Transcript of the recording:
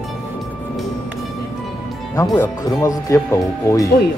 名古屋車好きやっぱ多い。多いよ。